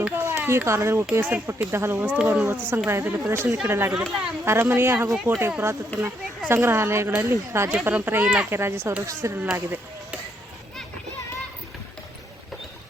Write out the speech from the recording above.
ಈ ಕಾಲದಲ್ಲಿ ಉಪಯೋಗಿಸಲ್ಪಟ್ಟಿದ್ದ ಹಲವು ವಸ್ತುಗಳನ್ನು ವಸ್ತು ಸಂಗ್ರಹಾಲಯದಲ್ಲಿ ಪ್ರದರ್ಶನಕ್ಕಿಡಲಾಗಿದೆ. ಅರಮನೆಯ ಹಾಗೂ ಕೋಟೆಯ ಪುರಾತತ್ವ ಸಂಗ್ರಹಾಲಯಗಳಲ್ಲಿ ರಾಜ್ಯ ಪರಂಪರೆ ಇಲಾಖೆ ರಾಜ್ಯ ಸಂರಕ್ಷಿಸಿಡಲಾಗಿದೆ.